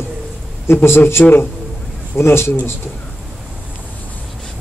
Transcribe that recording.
І позавчора в наше місто.